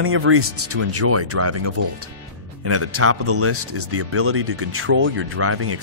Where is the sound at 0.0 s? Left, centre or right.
Right.